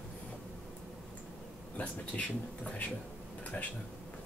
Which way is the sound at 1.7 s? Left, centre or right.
Left.